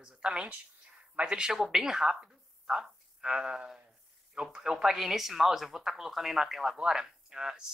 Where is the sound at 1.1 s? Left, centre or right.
Right.